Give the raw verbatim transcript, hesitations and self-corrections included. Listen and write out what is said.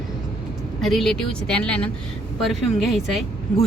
Relative त्यांना ना perfume घ्यायचा आहे.